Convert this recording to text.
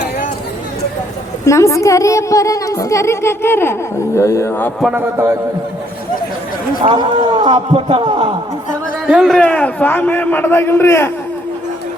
ನಮಸ್ಕಾರ ರೀ ಅಪ್ಪಾರ, ನಮಸ್ಕಾರ ರೀ ಕಾಕಾರ. ಅಯ್ಯಯ್ಯ, ಅಪ್ಪನಾಗತ್ತಾಳ ಅಪ್ಪ ತಳ. ಇಲ್ರಿ ಸ್ವಾಮಿ, ಮಠದಾಗಿಲ್ರಿ.